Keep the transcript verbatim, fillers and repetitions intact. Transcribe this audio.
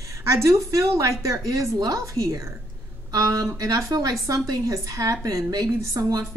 I do feel like there is love here. Um, and I feel like something has happened. Maybe someone